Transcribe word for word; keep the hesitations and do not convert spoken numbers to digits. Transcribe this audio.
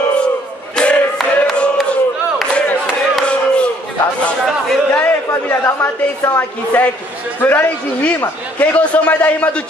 E aí, família, dá uma atenção aqui, certo? Por ordem de rima, quem gostou mais da rima do